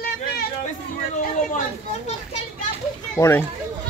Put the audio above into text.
Morning.